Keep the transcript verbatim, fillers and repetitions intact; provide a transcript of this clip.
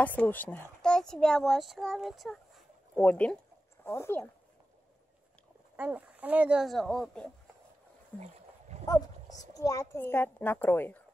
Послушная. Кто тебе больше нравится? Обе. Обе? А, а мне тоже обе. Оп, спят. Спят, накрой их.